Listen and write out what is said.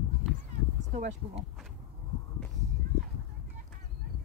تو باش بگم.